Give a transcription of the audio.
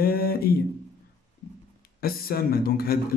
السامة. Donc هاد.